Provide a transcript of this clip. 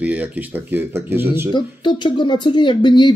Jakieś takie rzeczy. To czego na co dzień jakby nie